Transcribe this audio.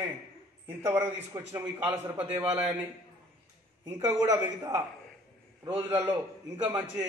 ఇంతవరకు తీసుకొచ్చినాము ఈ కాలసర్ప దేవాలయాన్ని. ఇంకా కూడా మిగతా రోజులలో ఇంకా మంచి.